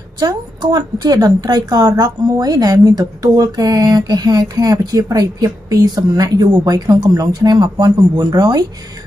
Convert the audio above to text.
ចឹងគាត់ជាតន្ត្រីកររ៉ុកមួយដែលមានទទួលការគេហៅថាប្រជាប្រិយភាពពីសំណាក់យុវវ័យក្នុងកំឡុងឆ្នាំ1900។